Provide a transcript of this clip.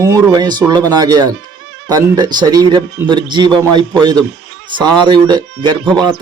100 വയസ്സുള്ളവനാകയാൽ തന്റെ ശരീരം നിർജീവമായി പോയതും സാറയുടെ ഗർഭപാത്രം.